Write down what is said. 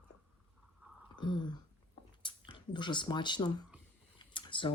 Дуже смачно. So.